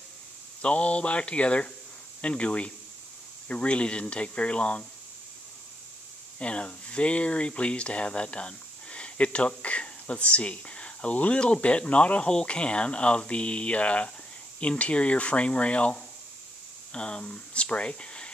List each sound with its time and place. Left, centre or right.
0.6 s speech: left
6.4 s speech: left